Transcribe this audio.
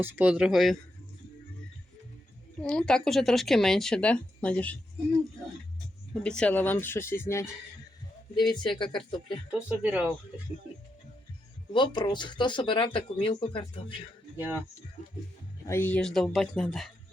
З подругою. Ну, так уже трошки менше, да, Надюш? Ну, так. Обіцяла вам щось зняти. Дивіться, яка картопля. Хто собирав? Вопрос, хто собирав таку мілку картоплю? Я. А її ж довбать треба.